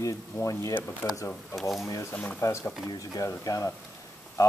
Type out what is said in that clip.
One yet because of Ole Miss? I mean, the past couple of years you guys are kind of